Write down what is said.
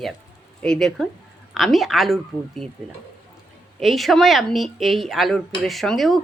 যাবে। এই দেখুন, আমি আলুর পুর দিয়ে দিলাম। এই সময় আপনি এই আলুর পুরের সঙ্গেও।